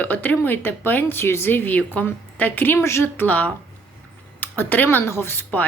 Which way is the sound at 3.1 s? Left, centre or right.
Left.